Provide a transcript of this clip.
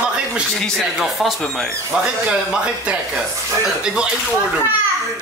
Mag ik misschien Misschien zit het wel vast bij mij. Mag ik trekken? Ik wil één oor doen.